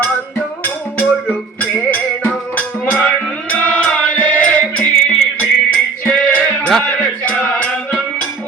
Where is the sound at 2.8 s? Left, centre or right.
Centre.